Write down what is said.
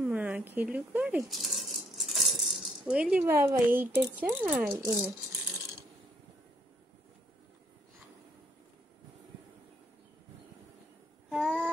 মা খেলু করে বলি বাবা এইটা চাই এনে।